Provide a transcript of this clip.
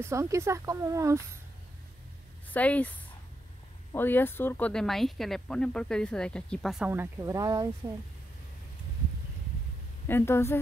Son quizás como unos 6 o 10 surcos de maíz que le ponen, porque dice de que aquí pasa una quebrada, dice él. Entonces